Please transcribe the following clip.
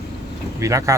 วีระคา